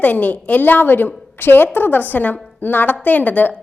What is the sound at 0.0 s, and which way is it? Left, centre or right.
A woman's voice, left.